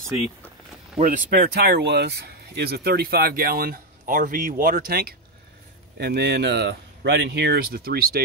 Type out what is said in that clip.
See where the spare tire was is a 35-gallon RV water tank. And then right in here is the three-stage.